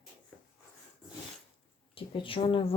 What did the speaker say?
Кипяченой.